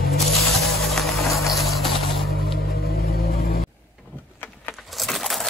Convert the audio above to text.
(no speech)